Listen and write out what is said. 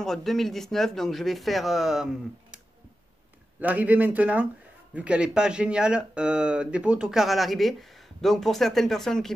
2019, donc je vais faire l'arrivée maintenant, vu qu'elle n'est pas géniale, des autocars à l'arrivée. Donc pour certaines personnes qui